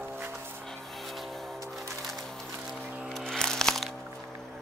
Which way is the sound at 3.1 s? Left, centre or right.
Centre.